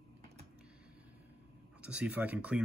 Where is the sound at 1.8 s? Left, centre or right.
Centre.